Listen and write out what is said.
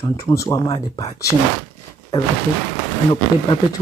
Tontom so ama ade paakye no. Awurade, anɔpa yi ba bɛgye.